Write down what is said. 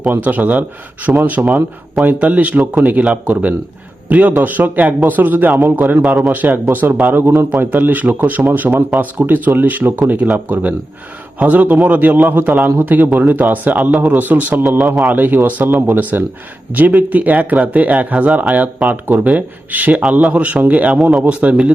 50,000 সমান সমান 45 লক্ষ নেকি লাভ করবেন। প্রিয় দর্শক, এক বছর যদি আমল করেন, 12 মাসে এক বছর, 12 গুণন 45 লক্ষ সমান সমান 5 কোটি 40 লক্ষ নেকি লাভ করবেন। হজরত ওমর রাদিয়াল্লাহু তাআলা আনহু থেকে বর্ণিত আছে, আল্লাহ রসুল সাল্লাল্লাহু আলাইহি ওয়াসাল্লাম বলেছেন, যে ব্যক্তি এক রাতে 1000 আয়াত পাঠ করবে, সে আল্লাহর সঙ্গে এমন অবস্থায় মিলিত।